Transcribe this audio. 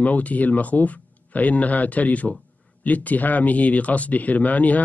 موته المخوف فإنها ترثه لاتهامه بقصد حرمانها.